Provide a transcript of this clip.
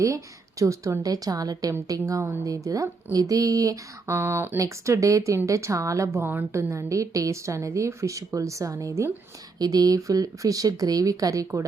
చూస్తుంటే చాలా టెంప్టింగ్గా ఉంది ఇది. నెక్స్ట్ డే తింటే చాలా బాగుంటుందండి టేస్ట్ అనేది, ఫిష్ పులుసు అనేది. ఇది fish gravy curry కూడా.